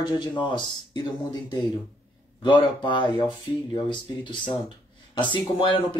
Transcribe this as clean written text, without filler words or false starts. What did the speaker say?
De nós e do mundo inteiro. Glória ao Pai, ao Filho e ao Espírito Santo, assim como era no